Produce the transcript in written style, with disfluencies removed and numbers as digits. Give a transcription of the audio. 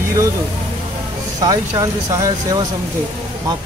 ఈరోజు సాయి శాంతి సహాయ సేవా సమితి మా